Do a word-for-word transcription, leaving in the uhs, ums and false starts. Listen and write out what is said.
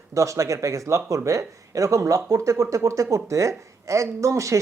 দশ লাখের package lock করবে। এরকম লক করতে করতে করতে করতে একদম শেষ।